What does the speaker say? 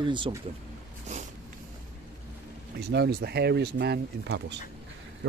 Something. He's known as the hairiest man in Paphos.